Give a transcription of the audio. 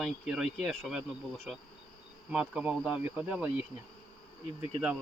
Маленькі ройки, що видно було, що матка молода виходила їхня і викидала.